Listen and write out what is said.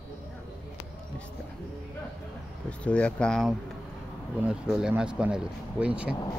Está. Pues tuve acá algunos problemas con el winche.